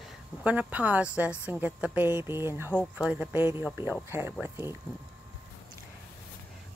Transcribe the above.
I'm going to pause this and get the baby, and hopefully the baby will be okay with eating.